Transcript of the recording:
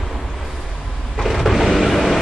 (no speech)